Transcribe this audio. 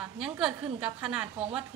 ຍັງເກີດຂຶ້ນກັບຂະໜາດຂອງວັດຖຸ.